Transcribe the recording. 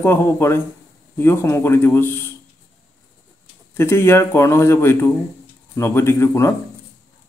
হ'ব পাৰে, ইও সমকোণী ত্ৰিভুজ। তেতিয়া ইয়াৰ কৰ্ণ হৈ যাব এইটো 90 ডিগ্ৰী কোণত।